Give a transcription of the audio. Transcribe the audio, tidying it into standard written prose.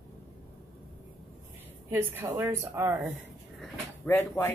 His colors are red, white,